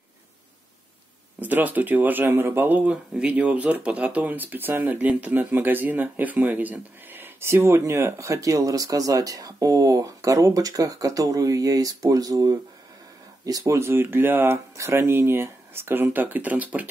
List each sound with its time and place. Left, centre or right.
1.4 s speech: right
13.7 s speech: right